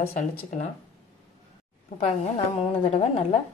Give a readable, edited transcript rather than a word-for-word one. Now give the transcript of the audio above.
சலிச்சுக்கலாம். இப்போ பாருங்கள், நான் 3 தடவை நல்லா